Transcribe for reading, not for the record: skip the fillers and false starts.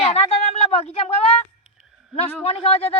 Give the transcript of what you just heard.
એના તમે પેલા બગીચામાં ખબર લસકોની ખાવા જતા.